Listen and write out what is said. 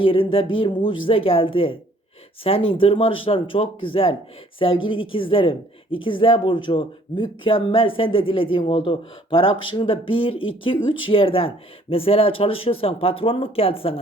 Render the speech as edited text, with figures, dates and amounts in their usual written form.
Yerinde bir mucize geldi. Senin tırmanışların çok güzel. Sevgili ikizlerim, İkizler Burcu mükemmel, sen de dilediğin oldu. Para akışında 1, 2, 3 yerden. Mesela çalışıyorsan patronluk geldi sana.